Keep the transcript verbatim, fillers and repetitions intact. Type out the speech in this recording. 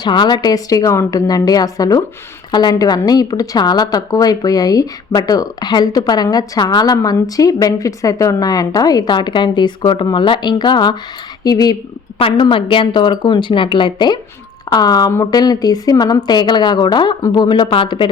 చాలా టేస్టీగా ఉంటుందండి అసలు. అలాంటివన్నీ ఇప్పుడు చాలా తక్కువైపోయాయి. బట్ హెల్త్ పరంగా చాలా మంచి బెనిఫిట్స్ అయితే ఉన్నాయంట ఈ తాటికాయని తీసుకోవటం వల్ల. ఇంకా ఇవి పండు మగ్గేంత వరకు ఉంచినట్లయితే ఆ ముట్టెల్ని తీసి మనం తీగలుగా కూడా భూమిలో పాతి పెడితే.